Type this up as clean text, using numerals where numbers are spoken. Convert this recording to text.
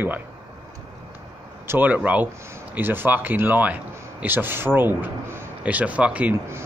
Anyway, toilet roll is a fucking lie. It's a fraud. It's a fucking...